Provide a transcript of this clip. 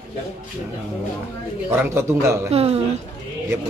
Orang tua tunggal lah. Dia.